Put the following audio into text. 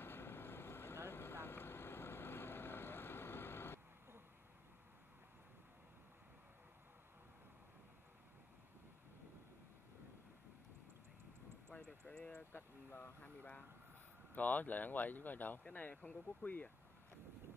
Quay được cái cận vào 23. Có, lại quay chứ coi đâu. Cái này không có quốc huy à?